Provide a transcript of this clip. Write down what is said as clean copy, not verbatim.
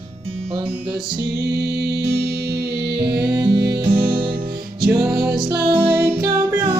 On the sea, just like a